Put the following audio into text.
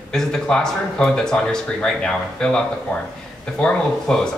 Visit the classroom code that's on your screen right now and fill out the form. The form will close